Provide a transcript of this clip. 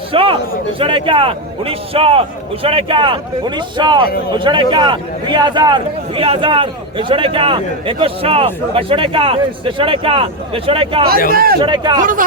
200 টাকা, 1900, 200 টাকা, 1900, 200 টাকা, 2000, 2000, 200 টাকা, 2100, 2200 টাকা, 150 টাকা, 150 টাকা, 150 টাকা।